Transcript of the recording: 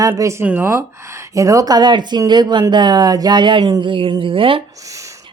பேசியிருந்தோம். ஏதோ கதை அடிச்சுருந்து அந்த ஜாலியாக இருந்தது.